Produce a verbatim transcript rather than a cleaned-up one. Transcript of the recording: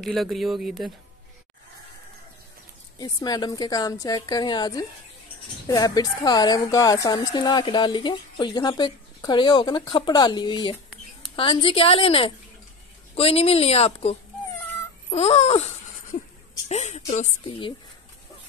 लग रही होगी इधर। इस मैडम के काम चेक करें, आज रैबिट्स खा रहे हैं, वो घास आमिश ने ला के डाली है और यहाँ पे खड़े होकर ना खप डाली हुई है। हाँ जी, क्या लेना है? कोई नहीं मिलनी है आपको। रोस्ती है।